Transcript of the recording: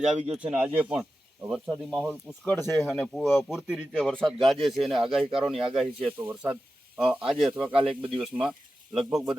આવી ગયો છે અને આજે પણ વરસાદી માહોલ પુષ્કળ છે અને પૂરતી રીતે વરસાદ ગાજે છે અને આગાહીકારોની આગાહી છે તો વરસાદ આજે અથવા કાલે એક બે દિવસમાં લગભગ બધા.